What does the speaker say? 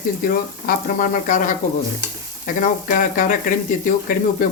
ತಿಂತೀರೋ ಆ ಪ್ರಮಾಣ ಮೇಲೆ ಖಾರ ಹಾಕ್ಕೋಬೋದು ರೀ. ಯಾಕೆ ನಾವು ಖಾರ ಕಡಿಮೆ ತಿಂತೀವಿ, ಕಡಿಮೆ ಉಪಯೋಗ.